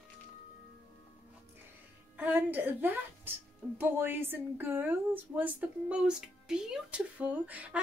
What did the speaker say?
And that, boys and girls, was the most beautiful